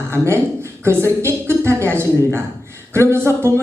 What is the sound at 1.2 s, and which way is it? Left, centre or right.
Speech, right.